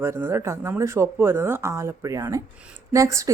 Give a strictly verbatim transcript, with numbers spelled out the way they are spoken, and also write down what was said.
വരുന്നത് കേട്ടോ. നമ്മുടെ ഷോപ്പ് വരുന്നത് ആലപ്പുഴയാണ്. നെക്സ്റ്റ്.